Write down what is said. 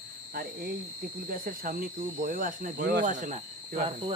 আর এই তেঁতুল গাছের সামনে কেউ বয়েও আসে না, দিনও আসে না। তারপর।